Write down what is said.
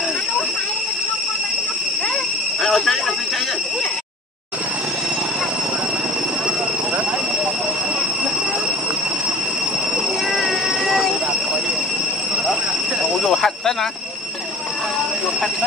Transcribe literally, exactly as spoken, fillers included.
ហើយឲ្យចេញមកស៊ីចេញទេ អូយកហាត់ទៅណាយកហាត់។